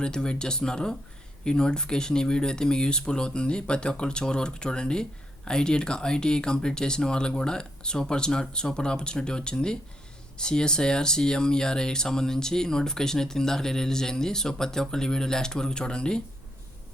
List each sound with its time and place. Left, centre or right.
0.0 s speech: centre